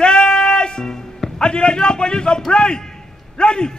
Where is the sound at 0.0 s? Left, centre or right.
Left.